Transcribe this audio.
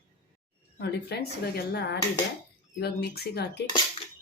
ನೋಡಿ ಫ್ರೆಂಡ್ಸ್, ಇವಾಗೆಲ್ಲ ಆರಿದೆ. ಇವಾಗ ಮಿಕ್ಸಿಗೆ ಹಾಕಿ.